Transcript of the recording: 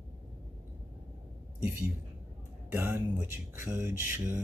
If you've done what you could, should,